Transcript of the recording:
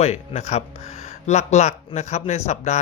นะครับ หลักๆนะครับในสัปดาห์